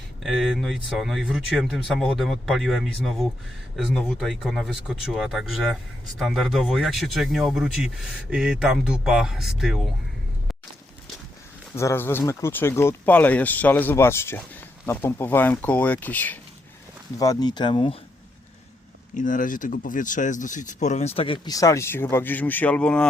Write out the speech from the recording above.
No i co? No i wróciłem tym samochodem, odpaliłem i znowu ta ikona wyskoczyła, także standardowo jak się człowiek nie obróci, tam dupa z tyłu. Zaraz wezmę klucze i go odpalę jeszcze, ale zobaczcie, napompowałem koło jakieś 2 dni temu i na razie tego powietrza jest dosyć sporo, więc tak jak pisaliście chyba gdzieś musi albo na